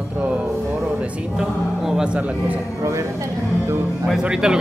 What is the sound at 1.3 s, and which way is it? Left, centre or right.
Speech, centre.